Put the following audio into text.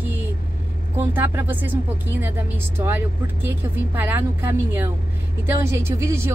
Contar pra vocês um pouquinho, né, da minha história, o porquê que eu vim parar no caminhão. Então, gente, o vídeo de